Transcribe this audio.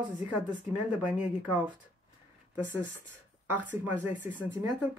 Sie hat das Gemälde bei mir gekauft. Das ist 80 mal 60 cm.